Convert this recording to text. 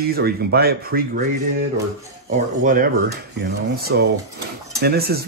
Or you can buy it pre-grated or whatever, you know. So, and this is